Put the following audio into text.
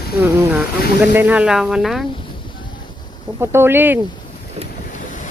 Oo nga. Ang maganda yung halamanan. Puputulin.